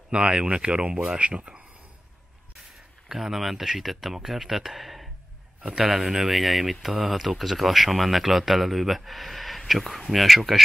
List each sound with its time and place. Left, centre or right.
0.1 s speech: right
3.1 s speech: centre
5.6 s a man's voice: right
5.9 s speech: centre